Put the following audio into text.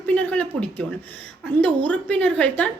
உறுப்பினர்களை பிடிக்கணும். அந்த உறுப்பினர்கள் தான்.